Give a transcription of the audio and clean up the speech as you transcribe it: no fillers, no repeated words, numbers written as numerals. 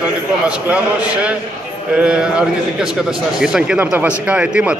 Τον δικό μας κλάδο σε αρνητικές καταστάσεις. Ήταν και ένα από τα βασικά αιτήματα.